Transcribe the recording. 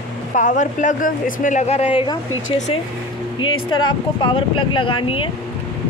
Power plug इसमें लगा रहेगा पीछे से, ये इस तरह आपको पावर प्लग लगानी है।